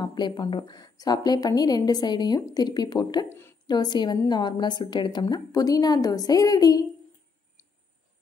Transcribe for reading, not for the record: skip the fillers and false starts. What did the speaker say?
Apply பண்ணுறோம். So apply பண்ணி ரெண்டு சைடையும் திருப்பி போட்டு தோசையை வந்து நார்மலாக சுட்டு எடுத்தோம்னா புதினா தோசை ரெடி.